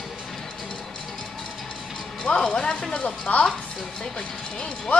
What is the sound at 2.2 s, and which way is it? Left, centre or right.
Speech, left.